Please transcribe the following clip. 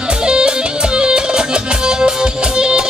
(no speech)